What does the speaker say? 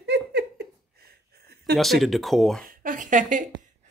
Y'all see the decor. Okay.